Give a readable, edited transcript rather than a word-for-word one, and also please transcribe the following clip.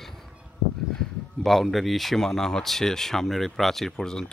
Boundary সীমানা হচ্ছে সামনের ওই প্রাচীর পর্যন্ত।